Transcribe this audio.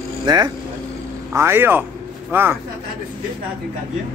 Né? Aí, ó. Ah. Tá desse jeito, tá trincadinho.